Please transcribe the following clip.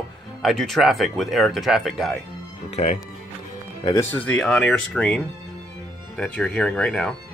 I do traffic with Eric the Traffic Guy. Okay. Now this is the on-air screen that you're hearing right now.